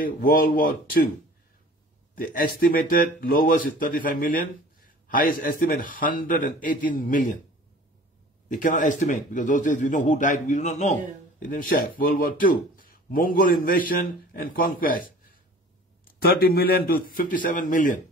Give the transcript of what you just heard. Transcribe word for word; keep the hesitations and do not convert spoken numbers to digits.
World War Two. The estimated lowest is thirty-five million, highest estimate hundred eighteen million. They cannot estimate because those days we know who died, we do not know. Yeah. They didn't share. World War Two. Mongol invasion and conquest, thirty million to fifty-seven million.